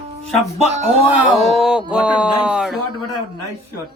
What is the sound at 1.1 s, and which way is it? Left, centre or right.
Speech, centre.